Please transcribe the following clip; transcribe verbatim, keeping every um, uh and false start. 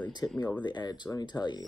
Really tipped me over the edge, let me tell you.